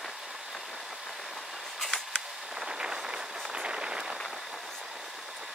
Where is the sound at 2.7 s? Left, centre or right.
Centre.